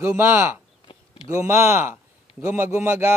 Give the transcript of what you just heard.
గుమ గుమ గుమ గుమగా.